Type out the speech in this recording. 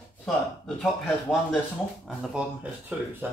So the top has one decimal and the bottom has two. So